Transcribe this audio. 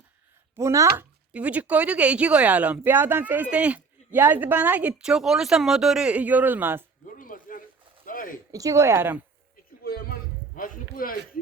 Buna 1,5 koyduk ya, iki koyalım. Bir adam Face'ten yazdı bana git, çok olursa motoru yorulmaz. Yorulmaz yani daha iyi. İki koyarım. İki koyaman, hasını koyar iki.